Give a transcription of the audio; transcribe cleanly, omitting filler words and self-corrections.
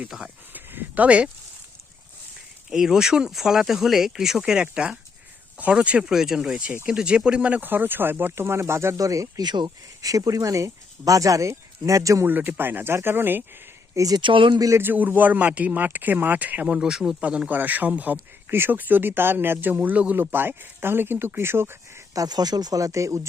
হয়। তবে এই রসুন ফলাতে হলে কৃষকের একটা খরচের প্রয়োজন রয়েছে, কিন্তু যে পরিমাণে খরচ হয় বর্তমানে বাজার দরে কৃষক সে পরিমাণে বাজারে ন্যায্য মূল্যটি পায় না। যার কারণে এই যে চলন বিলের যে উর্বর মাটি, মাঠকে মাঠ এমন রসুন উৎপাদন করা সম্ভব। কৃষক যদি তার ন্যায্য মূল্যগুলো পায় তাহলে কিন্তু কৃষক তার ফসল ফলাতে।